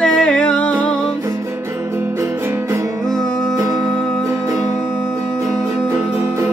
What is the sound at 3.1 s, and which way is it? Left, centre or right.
Music, centre.